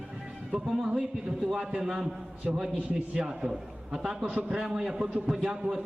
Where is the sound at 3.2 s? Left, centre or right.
Right.